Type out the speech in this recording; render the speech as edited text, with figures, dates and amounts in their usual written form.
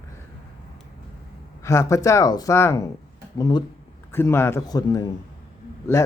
หากพระเจ้าสร้างมนุษย์ขึ้นมาสักคนหนึ่ง และ